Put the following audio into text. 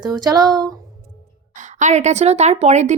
তো চলো। আর এটা ছিল তার পরের দিন।